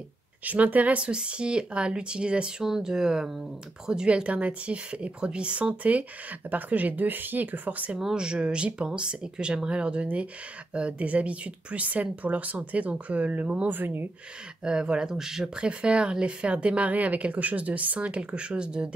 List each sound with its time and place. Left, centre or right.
0.5 s speech: right
8.0 s speech: centre; by 13.7 s right
13.7 s speech: right
14.6 s speech: centre